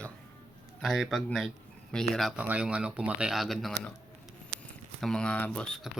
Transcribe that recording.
Ay pag night, mahihirapan kayong pumatay agad ng mga boss.